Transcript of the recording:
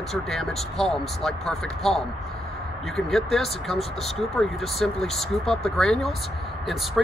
Damaged palms like Perfect Palm. You can get this, it comes with the scooper. You just simply scoop up the granules and sprinkle.